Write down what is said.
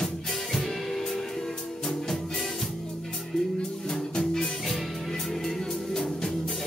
(no speech)